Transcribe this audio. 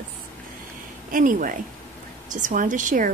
Anyway, just wanted to share